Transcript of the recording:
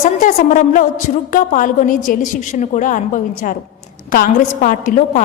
స్వతంత్ర సమరంలో చురుగ్గా పాల్గొని జైలు శిక్షను కూడా అనుభవించారు. కాంగ్రెస్ పార్టీలో.